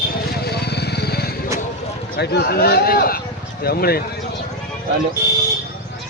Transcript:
હમણે. હાલો.